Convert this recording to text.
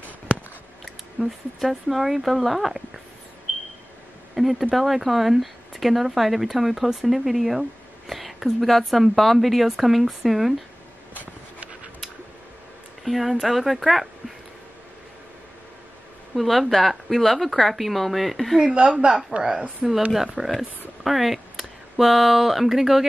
This is Jess and Ari Vlogs. And hit the bell icon to get notified every time we post a new video, because we got some bomb videos coming soon. And I look like crap. We love that. We love a crappy moment. We love that for us. We love that for us. Alright. Well, I'm gonna go get